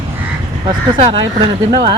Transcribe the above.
First సారా? ఎప్పుడైనా తిన్నావా?